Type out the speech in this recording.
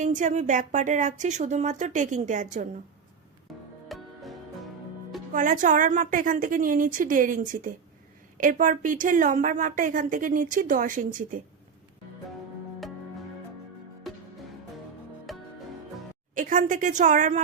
ইঞ্চি আমি ব্যাক পার্টে রাখছি শুধুমাত্র টেকিং দেওয়ার জন্য। গলা চওড়ার মাপটা এখান থেকে নিয়ে নিচ্ছি 1.5 ইঞ্চিতে। এরপর পিঠের লম্বার মাপটা এখান থেকে নিচ্ছি 10 ইঞ্চিতে। এখান থেকে চওড়ার মাপ।